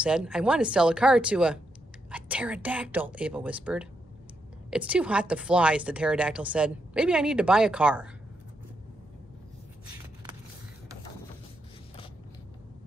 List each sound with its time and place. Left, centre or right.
0.0 s speech: centre